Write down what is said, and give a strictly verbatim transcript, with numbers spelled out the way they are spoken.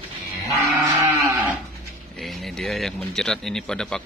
Ini dia yang menjerat ini pada Pak.